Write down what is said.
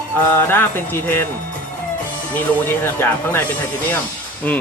ด้ามเป็น G10 มีรู G10 หยาบข้างในเป็นไทเทเนียม